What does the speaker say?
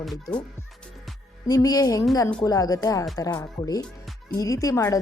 ನಿಮಗೆ ಹೆಂಗೆ ಅನುಕೂಲ ಆಗುತ್ತೆ ಆ ಥರ ಹಾಕ್ಕೊಳ್ಳಿ. ಈ ರೀತಿ ಮಾಡೋದು.